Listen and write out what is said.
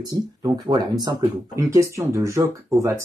Donc voilà, une simple loupe. Une question de Joc Ovat.